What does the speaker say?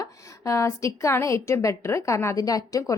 സ്റ്റിക്കാണ് ഏറ്റവും ബെറ്റർ. കാരണം അതിന്റെ അറ്റം.